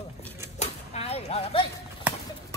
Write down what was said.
Hai, rồi đập đi.